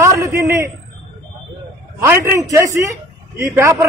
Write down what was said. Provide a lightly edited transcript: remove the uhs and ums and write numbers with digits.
సార్లు దీన్ని మానిటరింగ్ చేసి ఈ పేపర్.